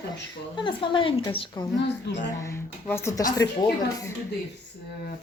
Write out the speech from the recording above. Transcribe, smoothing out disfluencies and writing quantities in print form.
Там школа. У нас маленька школа. У нас дуже маленька. У вас тут аж три А скільки у вас поверхи. людей?